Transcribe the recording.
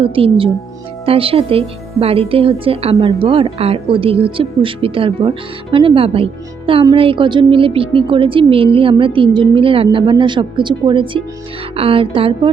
তিনজন, তার সাথে বাড়িতে হচ্ছে আমার বর আর ওদিকে হচ্ছে পুষ্পিতার বর মানে বাবাই। তো আমরা এই কজন মিলে পিকনিক করেছি। মেনলি আমরা তিনজন মিলে রান্নাবান্না সব কিছু করেছি। আর তারপর।